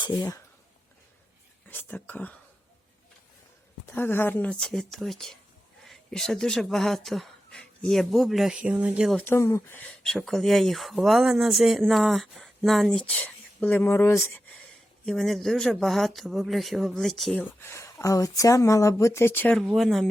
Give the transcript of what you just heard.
Ось така. Так гарно цвітуть. І ще дуже багато є бубляхів. Воно діло в тому, що коли я їх ховала на ніч, як були морози, і вони дуже багато бубляхів облетіло. А оця мала бути червона.